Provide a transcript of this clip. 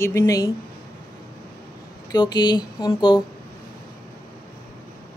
भी नहीं, क्योंकि उनको।